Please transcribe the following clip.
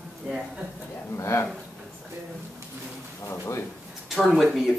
Yeah. Amen. Hallelujah. Turn with me, if